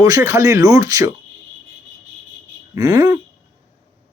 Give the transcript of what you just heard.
বসে খালি লুটছ। হুম।